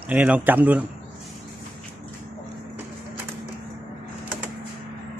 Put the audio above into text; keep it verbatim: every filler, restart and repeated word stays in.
อันนี้ลองจำดูนะ